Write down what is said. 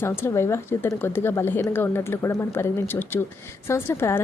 సంవత్సరం వైవాహిక జీవితాన్ని కొద్దిగా బలహీనంగా ఉన్నట్లు కూడా మనం పరిగణించవచ్చు. సంవత్సరం ప్రారంభ.